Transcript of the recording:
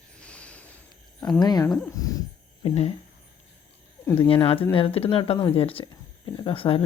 അങ്ങനെയാണ്. പിന്നെ ഇത് ഞാൻ ആദ്യം നിലത്തിരുന്ന് കേട്ടാന്ന് വിചാരിച്ചത്. പിന്നെ കസാര.